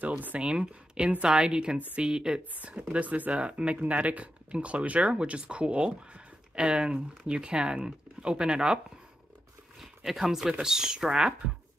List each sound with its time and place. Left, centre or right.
0.4 s speech: centre
2.9 s speech: right
9.8 s a sound: centre
10.6 s speech: centre